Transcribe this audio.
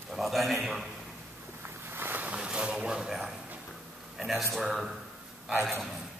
To love thy neighbor and to tell the world about. And that's where I come in.